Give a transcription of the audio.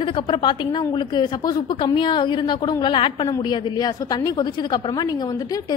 அதுக்கப்புறம் பார்த்தீங்கன்னா உங்களுக்கு சப்போஸ் உப்பு கம்மியாக இருந்தால் கூட உங்களால் ஆட் பண்ண முடியாது இல்லையா? ஸோ தண்ணி கொதிச்சதுக்கு அப்புறமா நீங்கள் வந்துட்டு